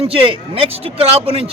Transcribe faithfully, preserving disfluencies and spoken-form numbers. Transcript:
నుంచి next crop నుంచి.